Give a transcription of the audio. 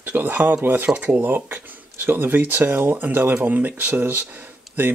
It's got the hardware throttle lock, it's got the V-tail and Elevon mixers, the